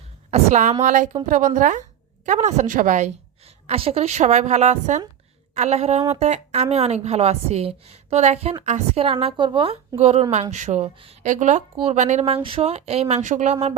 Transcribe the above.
আসসালামু আলাইকুম প্রিয় বন্ধুরা, কেমন আছেন সবাই? আশা করি সবাই ভালো আছেন। আল্লাহর রহমতে আমি অনেক ভালো আছি। তো দেখেন, আজকে রান্না করব গরুর মাংস। এগুলো কুরবানির মাংস। এই মাংসগুলো আমার